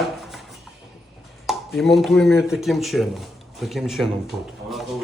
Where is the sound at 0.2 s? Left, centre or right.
Centre.